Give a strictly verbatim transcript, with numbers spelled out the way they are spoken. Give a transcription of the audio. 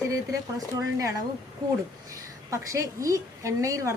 ശരീരത്തിലെ കൊളസ്ട്രോളിൻ്റെ അളവ് കൂടും. പക്ഷേ ഈ എണ്ണയിൽ.